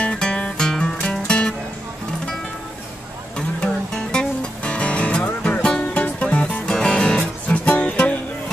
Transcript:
I remember when you was playing it, you were holding it a certain way.